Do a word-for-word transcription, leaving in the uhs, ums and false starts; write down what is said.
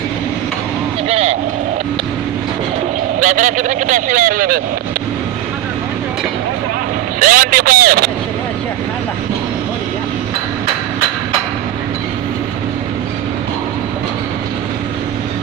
कितनी कैपेसिटी आ रही है? Seventy five.